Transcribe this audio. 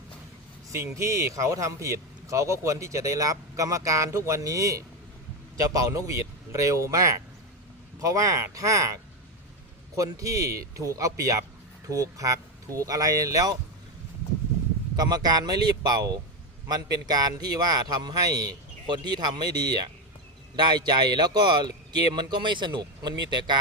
สิ่งที่เขาทำผิด เขาก็ควรที่จะได้รับกรรมการทุกวันนี้ จะเป่านกหวีดเร็วมาก เพราะว่าถ้า คนที่ถูกเอาเปรียบ ถูกผลักถูกอะไรแล้ว กรรมการไม่รีบเป่า มันเป็นการที่ว่าทำให้คนที่ทำไม่ดีอ่ะ ได้ใจแล้วก็เกมมันก็ไม่สนุกมันมีแต่การ